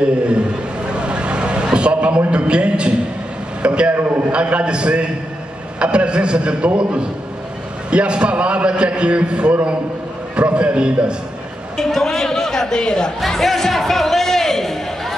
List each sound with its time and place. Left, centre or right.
0.8 s a sound: right
3.6 s a man's voice: right
11.7 s a woman's voice: centre
13.4 s speech: centre